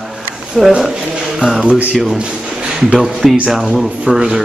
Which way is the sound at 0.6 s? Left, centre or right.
Centre.